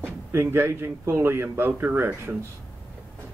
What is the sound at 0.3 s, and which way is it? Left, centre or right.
Speech, right.